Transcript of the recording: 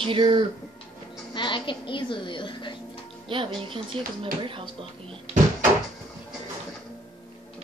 Cheater. Man, I can easily look right there. Yeah, but you can't see it because my birdhouse blocking it.